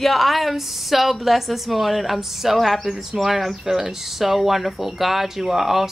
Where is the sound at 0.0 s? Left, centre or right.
Centre.